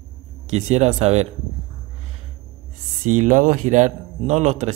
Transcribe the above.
Quisiera saber si lo hago girar no los